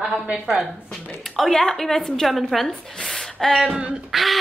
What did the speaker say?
I haven't made friends. Oh yeah, we made some German friends.